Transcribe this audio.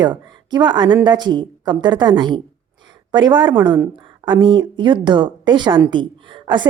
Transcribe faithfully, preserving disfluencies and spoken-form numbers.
किंवा आनंदाची कमतरता नाही. परिवार म्हणून आम्ही युद्ध ते शांती असे.